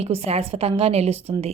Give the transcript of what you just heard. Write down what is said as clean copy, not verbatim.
మీకు శాశ్వతంగా నిలుస్తుంది.